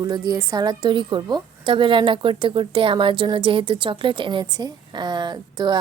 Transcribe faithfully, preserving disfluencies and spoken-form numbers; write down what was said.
দিয়ে সালাদ তৈরি করব। তবে রান্না করতে করতে আমার জন্য যেহেতু চকলেট এনেছে, তো।